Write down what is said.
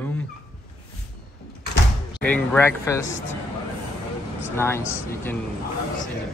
Getting breakfast. It's nice. You can see.